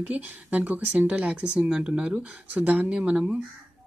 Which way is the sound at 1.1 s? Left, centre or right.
Right.